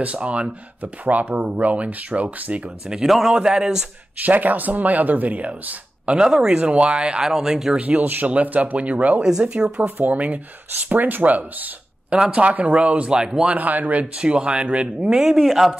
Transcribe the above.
On the proper rowing stroke sequence. And if you don't know what that is, check out some of my other videos. Another reason why I don't think your heels should lift up when you row is if you're performing sprint rows. And I'm talking rows like 100, 200, maybe up